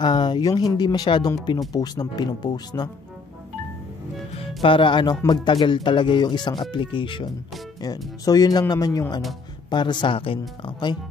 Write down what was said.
Yung hindi masyadong pinupost ng pinupost, no? Para ano, magtagal talaga yung isang application. Yun. So yun lang naman yung ano, para sa akin. Okay?